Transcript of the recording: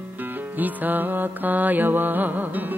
居酒屋は。